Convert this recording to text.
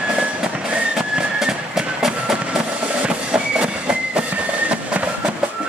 (no speech)